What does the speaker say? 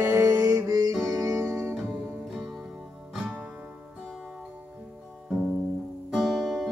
Baby.